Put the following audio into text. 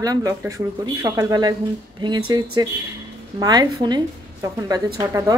ভাবলাম ব্লগটা শুরু করি। সকালবেলায় ঘুম ভেঙেছে হচ্ছে মায়ের ফোনে, তখন বাজে 6:10।